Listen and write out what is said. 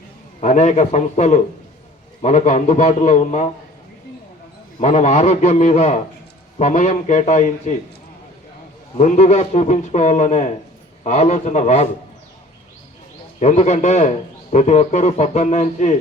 అనేక సంస్థలు మనకు అందుబాటులో ఉన్నా మనం ఆరోగ్యం మీద సమయం కేటాయించి ముందుగా చూపించుకోవాలనే ఆలోచన రాదు. ఎందుకంటే ప్రతి ఒక్కరూ పొద్దున్నుంచి.